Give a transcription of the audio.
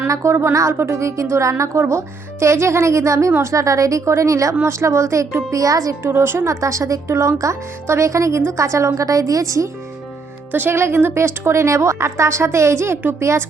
রান্না করব না, অল্পটুকুই কিন্তু রান্না করব। তো এই যে এখানে কিন্তু আমি মশলাটা রেডি করে নিলাম। মশলা বলতে একটু পেঁয়াজ, একটু রসুন আর তার সাথে একটু লঙ্কা। তবে এখানে কিন্তু কাঁচা লঙ্কাটাই দিয়েছি। তো সেগুলো কিন্তু পেস্ট করে নেব। আর তার সাথে এই যে একটু পেঁয়াজ।